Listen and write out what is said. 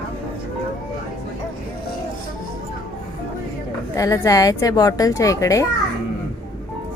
त्याला जायचंय बॉटलच्या इकडे.